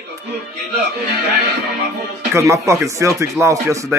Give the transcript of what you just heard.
Because my fucking Celtics lost yesterday.